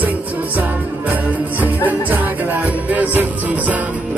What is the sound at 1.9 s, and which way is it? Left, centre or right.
Music, right.